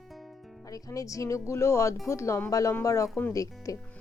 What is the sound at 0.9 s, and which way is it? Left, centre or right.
A woman's voice, left.